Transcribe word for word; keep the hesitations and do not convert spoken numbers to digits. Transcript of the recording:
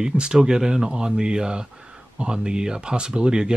You can still get in on the uh, on the uh, possibility of getting.